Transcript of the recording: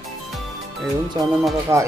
Ayun, sana makakain.